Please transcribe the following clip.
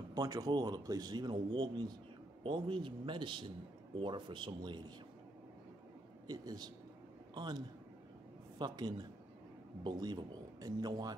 A bunch of whole other places, even a Walgreens medicine order for some lady. It is unfucking believable. And you know what?